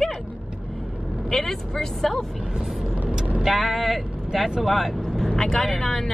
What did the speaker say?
It is for selfies. That's a lot. I got it on.